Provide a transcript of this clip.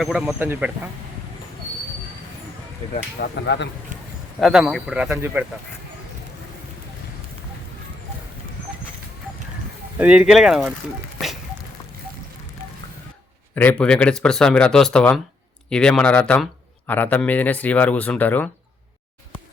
కూడా మొత్తం చూపెడతా. రథం రథం. రథమా? ఇప్పుడు రథం చూపెడతా. అది ఇడికెళ్ళే కనబడుతుంది. రేపు వెంకటేశ్వర స్వామి రథోత్సవం. ఇదే మన రథం. ఆ రథం మీదనే శ్రీవారు కూర్చుంటారు.